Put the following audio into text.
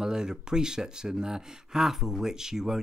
A load of presets in there, half of which you won't